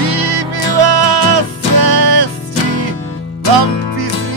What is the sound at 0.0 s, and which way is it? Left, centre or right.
Music, right.